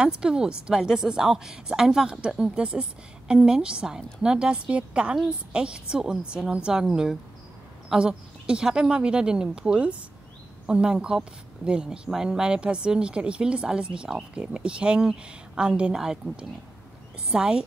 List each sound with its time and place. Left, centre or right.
0.0 s a woman's voice: centre